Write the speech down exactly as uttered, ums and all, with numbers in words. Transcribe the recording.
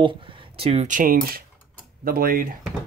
To change the blade.